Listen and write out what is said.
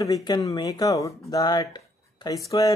We can make out that chi-square